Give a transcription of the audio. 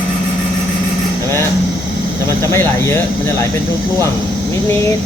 ใช่ไหมฮะแต่มันจะไม่ไหลเยอะ มันจะไหลเป็นช่วงๆ นิดๆ